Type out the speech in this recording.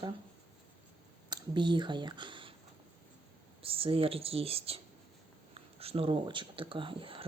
Бігає, сир їсть, шнуровочок така.